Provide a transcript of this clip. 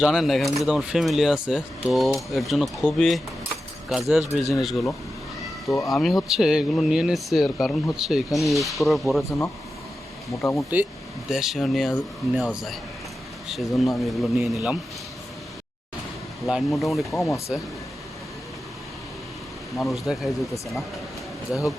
জানেন না, এখানে যদি আমার ফ্যামিলি আছে, তো এর জন্য খুবই কাজে আসবে এই জিনিসগুলো। তো আমি হচ্ছে এগুলো নিয়ে নিচ্ছি, এর কারণ হচ্ছে এখানে ইউজ করার পরে যেন মোটামুটি দেশেও নেওয়া যায়, সেজন্য আমি এগুলো নিয়ে নিলাম। লাইন মোটামুটি কম আছে, মানুষ দেখাই যেতেছে না। যাই হোক।